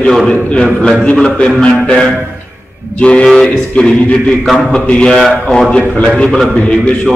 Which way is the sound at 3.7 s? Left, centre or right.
Centre.